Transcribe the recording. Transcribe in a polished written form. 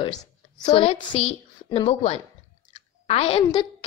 So let's see number 1. I am the